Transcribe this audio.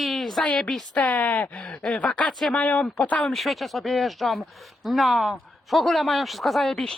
Zajebiste wakacje mają, po całym świecie sobie jeżdżą. No, w ogóle mają wszystko zajebiście.